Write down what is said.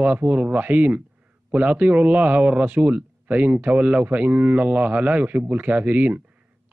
غفور رحيم. قل أطيعوا الله والرسول فإن تولوا فإن الله لا يحب الكافرين.